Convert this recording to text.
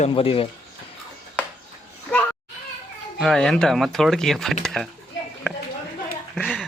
ಬದಿವೆ. ಹಾಂ, ಎಂತ ಮತ್ತೆ ಹೊಡ್ಕಿಯ ಪಟ್ಟ.